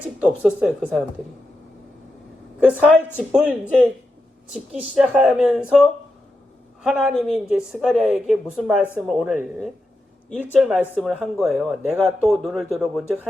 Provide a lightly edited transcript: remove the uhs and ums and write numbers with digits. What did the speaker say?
집도 없었어요, 그 사람들이. 그 살 집을 이제 짓기 시작하면서 하나님이 이제 스가랴에게 무슨 말씀을 오늘 1절 말씀을 한 거예요. 내가 또 눈을 들어본 즉.